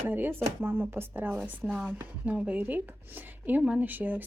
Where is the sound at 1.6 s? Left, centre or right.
Centre.